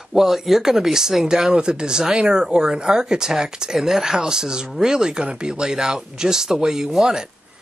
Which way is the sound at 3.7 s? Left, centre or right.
Centre.